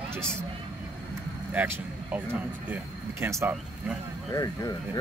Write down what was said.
Just action all the time. Yeah, we can't stop. You know? Very good.